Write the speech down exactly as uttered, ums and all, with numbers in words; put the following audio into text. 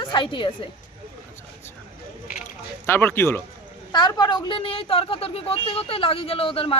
সাইটে আছে। আচ্ছা আচ্ছা, তারপর কি হলো? তারপর ওগুলো নিয়ে তর্কাতর্কি করতে করতে লাগিয়ে গেল ওদের।